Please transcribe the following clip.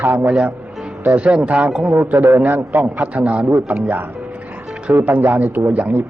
ทางไว้แล้วแต่เส้นทางของมนุษย์จะเดินนั้นต้องพัฒนาด้วยปัญญา คือปัญญาในตัวอย่างนี้